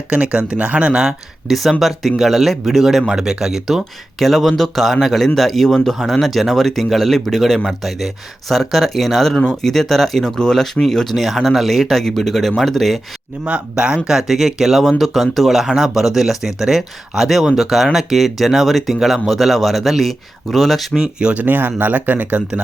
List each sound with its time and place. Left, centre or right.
0.1 s speech: right
1.5 s speech: centre
13.4 s speech: centre
14.2 s speech: centre
21.0 s speech: centre
21.4 s speech: right